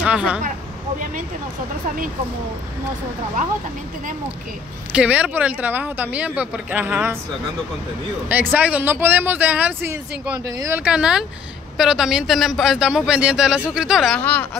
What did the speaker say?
Ajá. Obviamente nosotros también, como nuestro trabajo, también tenemos que ver por el trabajo también, pues, porque, ajá. Sacando contenido. Exacto, no podemos dejar sin contenido el canal, pero también estamos pendientes de la suscriptora, ajá.